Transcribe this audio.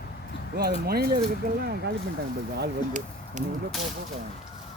ஓ, அது முனையில் இருக்கிறதெல்லாம் காலி பண்ணிட்டாங்க போல. ஆள் வந்து கொஞ்சம் உள்ளே போக போக போவாங்க.